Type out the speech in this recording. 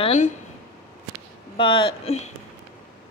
But.